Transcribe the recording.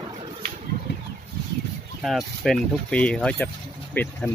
ถ้าเป็นทุกปีเขาจะปิดถนน